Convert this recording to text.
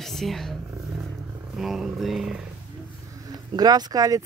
Все молодые. Граф Скалиц.